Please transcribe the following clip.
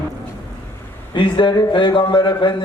Bizleri Peygamber Efendimiz.